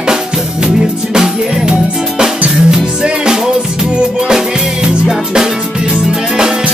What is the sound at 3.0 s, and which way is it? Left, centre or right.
Music, centre.